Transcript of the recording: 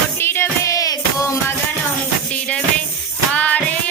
கொட்டிடவே கோமகனும் கட்டிடவே. பாறை.